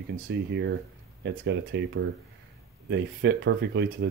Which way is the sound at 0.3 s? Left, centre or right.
Right.